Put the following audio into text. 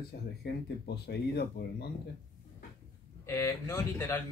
De gente poseída por el monte? No literalmente.